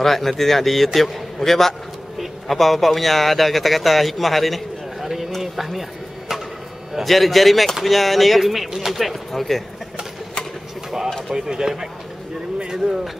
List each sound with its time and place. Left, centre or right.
0.0 s a man's voice: centre
5.4 s a sound: centre
7.0 s speech: centre
9.1 s speech: centre
11.4 s speech: centre